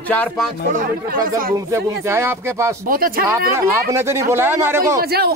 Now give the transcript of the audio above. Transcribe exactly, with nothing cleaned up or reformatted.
चार पाँच किलोमीटर पैदल घूमते घूमते आए आपके पास। बहुत अच्छा। आपने आपने तो नहीं बोला है हमारे को।